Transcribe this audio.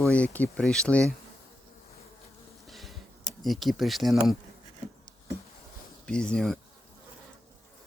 Які прийшли нам пізньо.